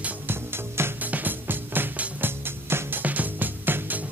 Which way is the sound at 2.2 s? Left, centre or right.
Right.